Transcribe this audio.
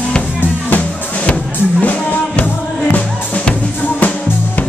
Yeah,